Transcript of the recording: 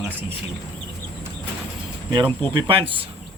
Mga sisiw. Merong puppy pants.